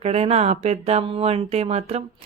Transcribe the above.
ఎక్కడైనా ఆపేద్దాము అంటే మాత్రం.